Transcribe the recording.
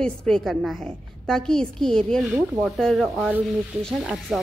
Spray करना है ताकि इसकी aerial root water और न्यूट्रिशन अब्जॉर्ब।